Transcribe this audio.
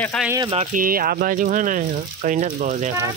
દેખાય છે, બાકી આ બાજુ છે ને કંઈ નથી બહુ દેખાતું.